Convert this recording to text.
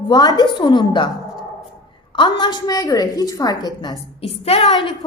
Vade sonunda anlaşmaya göre hiç fark etmez. İster aylık.